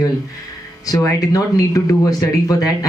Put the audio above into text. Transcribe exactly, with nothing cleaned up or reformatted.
So I did not need to do a study for that.